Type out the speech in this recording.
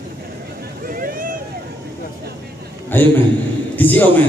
Ayo men, disi men.